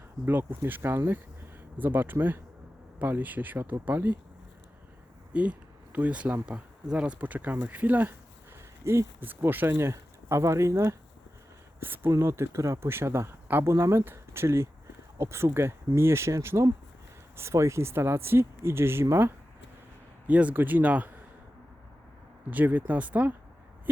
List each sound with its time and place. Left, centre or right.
0.3 s speech: right
5.3 s speech: centre
8.8 s speech: right
20.2 s speech: centre
22.4 s speech: right